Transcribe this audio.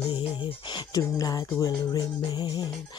Live, tonight will remain.